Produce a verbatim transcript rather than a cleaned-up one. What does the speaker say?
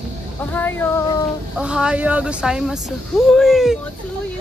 Ohayo! Ohayo gozaimasu. Huy!